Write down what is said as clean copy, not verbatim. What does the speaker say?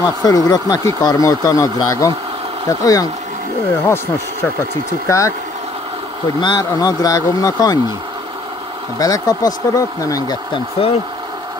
Már fölugrott, már kikarmolta a nadrágom. Tehát olyan hasznos csak a cicukák, hogy már a nadrágomnak annyi. Ha belekapaszkodott, nem engedtem föl.